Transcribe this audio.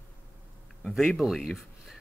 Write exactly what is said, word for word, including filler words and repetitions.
They believe